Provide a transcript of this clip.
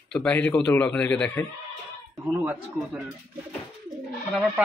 তো বাইরের কবুতরগুলো আপনাদেরকে দেখাই। এখনও বাচ্চা কবুতরের মানে আমার।